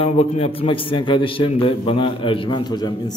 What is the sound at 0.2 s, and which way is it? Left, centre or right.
A man's voice, left.